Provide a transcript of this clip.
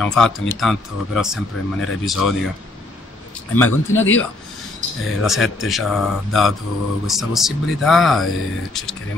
Fatto ogni tanto, però sempre in maniera episodica e mai continuativa. La 7 ci ha dato questa possibilità e cercheremo.